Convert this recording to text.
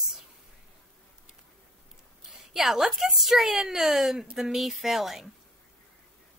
Yeah, let's get straight into the me failing.